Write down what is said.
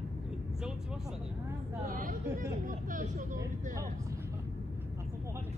めっちゃ落ちましたね。なんかアウトかと思ったよ、初動見て。あそこまで。